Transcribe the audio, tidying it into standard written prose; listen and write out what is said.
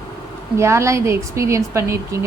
யாரெல்லாம் இதை எக்ஸ்பீரியன்ஸ் பண்ணியிருக்கீங்க?